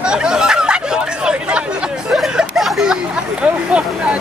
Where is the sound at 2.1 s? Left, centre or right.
Centre.